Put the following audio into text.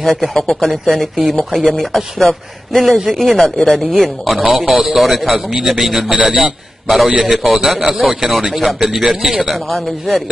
انتهاك حقوق الإنسان في مخيم أشرف للاجئين الإيرانيين. آنها خواستار تضمین بین المللی برای حفاظت از ساکنان کمپ لیبرتی شدند.